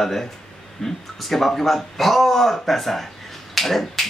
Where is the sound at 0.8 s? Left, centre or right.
Left.